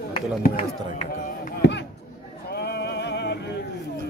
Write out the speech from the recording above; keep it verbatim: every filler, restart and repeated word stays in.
Tola mo ya striker ka.